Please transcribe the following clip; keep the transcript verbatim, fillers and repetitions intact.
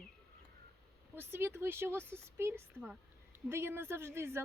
У світ вищого суспільства, де я назавжди.